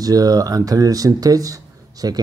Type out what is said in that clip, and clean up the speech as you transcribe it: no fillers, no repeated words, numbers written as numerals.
Anthranilate synthase, second.